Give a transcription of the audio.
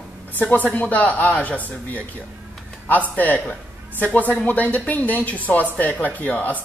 Você consegue mudar... Ah, já vi aqui, ó. As teclas. Você consegue mudar independente só as teclas aqui, ó. As